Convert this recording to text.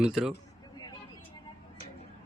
મિત્રો.